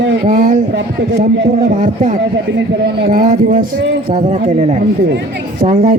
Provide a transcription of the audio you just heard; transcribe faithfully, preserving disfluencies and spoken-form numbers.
काल संपूर्ण भारतात काळा दिवस साजरा केलेला आहे. सांगायचं.